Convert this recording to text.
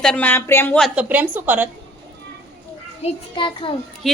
ખેતરમાં પ્રેમ હોત તો પ્રેમ શું કરત? હિંચકા ખાવ.